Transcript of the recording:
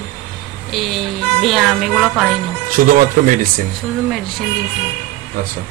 এই ব্যায়াম এগুলো করাইনি, শুধুমাত্র মেডিসিন? শুধু মেডিসিন দিয়েছিল। আচ্ছা।